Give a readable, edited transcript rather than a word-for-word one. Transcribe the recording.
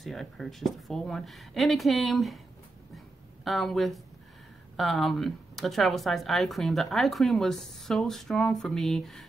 See, I purchased the full one, and it came with a travel size eye cream. The eye cream was so strong for me.